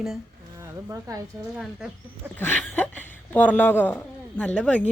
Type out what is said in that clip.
പുറം ലോകോ നല്ല ഭംഗി.